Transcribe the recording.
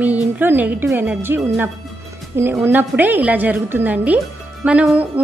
మీ ఇంట్లో negative energy ఉన్నప్పుడే ఇలా జరుగుతుందండి. మనం.